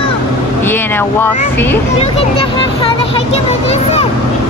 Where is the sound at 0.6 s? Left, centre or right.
Centre.